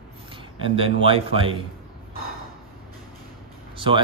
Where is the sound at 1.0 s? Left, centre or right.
Centre.